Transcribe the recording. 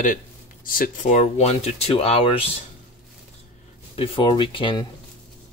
Let it sit for 1 to 2 hours before we can.